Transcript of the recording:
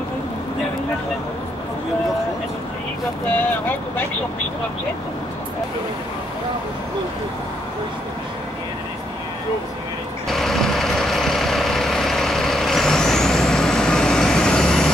Dat Halterwijks opgestroom zit.